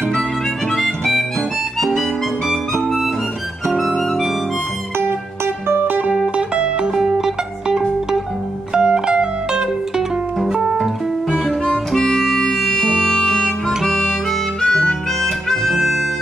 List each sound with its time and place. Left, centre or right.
0.7 s harmonica: centre
2.0 s music: centre
3.7 s music: centre
4.9 s music: right
6.3 s music: right
6.9 s music: centre
11.9 s music: centre
14.6 s harmonica: centre